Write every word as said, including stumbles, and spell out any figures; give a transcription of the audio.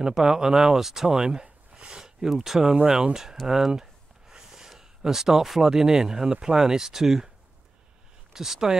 In about an hour's time it'll turn round and and start flooding in, and the plan is to to stay.